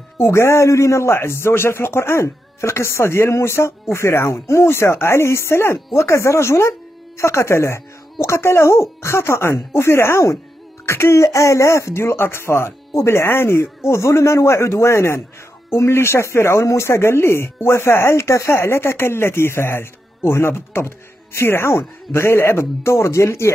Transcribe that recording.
وقالوا لنا الله عز وجل في القرآن في القصة ديال موسى وفرعون، موسى عليه السلام وكز رجلا فقتله، وقتله خطأ، وفرعون قتل آلاف ديال الأطفال وبالعاني وظلما وعدوانا. وملي شاف فرعون موسى قال ليه وفعلت فعلتك التي فعلت. وهنا بالضبط فرعون بغى يلعب الدور ديال.